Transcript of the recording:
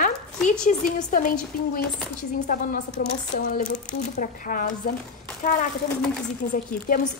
Kitzinhos também de pinguim, esses kitzinhos estavam na nossa promoção, ela levou tudo pra casa. Caraca, temos muitos itens aqui. Temos